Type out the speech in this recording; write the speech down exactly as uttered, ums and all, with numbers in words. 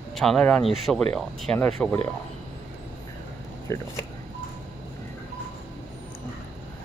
长的让你受不了，甜的受不了，这种。